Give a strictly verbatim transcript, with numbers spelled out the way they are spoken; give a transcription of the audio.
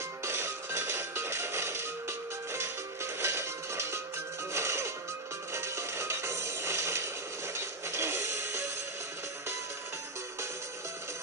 (no speech)